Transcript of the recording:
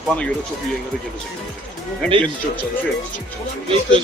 Bana göre çok iyi yerlere gelecek. Hem kendi çok çalışıyor hem biz çok çalışıyoruz.